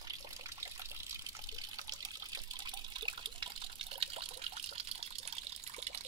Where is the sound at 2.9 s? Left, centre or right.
Right.